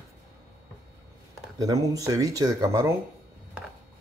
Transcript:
Tenemos un ceviche de camarón.